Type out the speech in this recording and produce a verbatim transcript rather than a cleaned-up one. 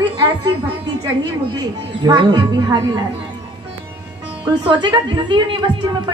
ऐसी भक्ति चढ़ी मुझे बांके बिहारी लाल। कोई सोचेगा दिल्ली यूनिवर्सिटी में।